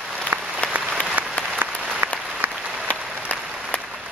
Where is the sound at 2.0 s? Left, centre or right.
Right.